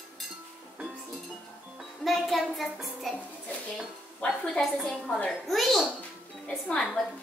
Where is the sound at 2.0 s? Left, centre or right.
Centre.